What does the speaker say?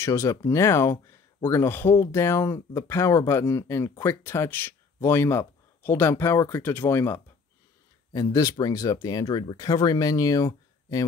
Shows up now. We're going to hold down the power button and quick touch volume up. Hold down power, quick touch volume up. And this brings up the Android recovery menu, and